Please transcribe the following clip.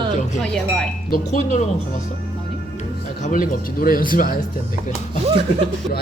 오케이. Oh yeah, right. 너 코인 노래방 가봤어? 아니. 아니, 가볼 리가 없지. 노래 연습을 안 했을 텐데. 그래.